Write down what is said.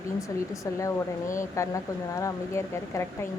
அப்படின்னு சொல்லிட்டு சொல்ல உடனே கர்ணா கொஞ்ச நேரம் அமைதியாக இருக்காரு. கரெக்டாக.